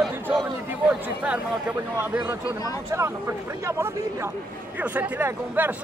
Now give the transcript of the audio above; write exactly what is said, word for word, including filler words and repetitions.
I giovani di voi ci fermano che vogliono avere ragione, ma non ce l'hanno, perché prendiamo la Bibbia. Io se ti leggo un verso